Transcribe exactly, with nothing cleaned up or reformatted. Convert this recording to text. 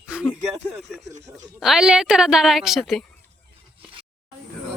আইলে তোরা দাঁড়া একসাথে।